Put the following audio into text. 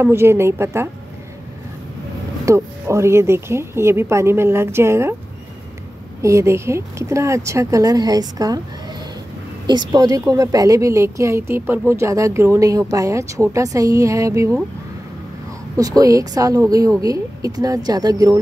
मुझे नहीं पता। तो और ये देखें, ये भी पानी में लग जाएगा। ये देखें कितना अच्छा कलर है इसका। इस पौधे को मैं पहले भी लेके आई थी पर वो ज़्यादा ग्रो नहीं हो पाया, छोटा सा ही है अभी वो, उसको 1 साल हो गई होगी, इतना ज़्यादा ग्रो।